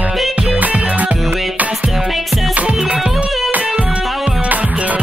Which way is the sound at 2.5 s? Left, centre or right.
Right.